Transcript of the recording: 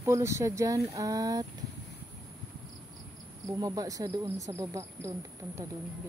Pulos siya dyan at bumaba siya doon sa baba, doon papunta doon.